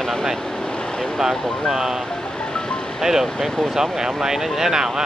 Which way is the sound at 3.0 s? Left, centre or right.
Centre.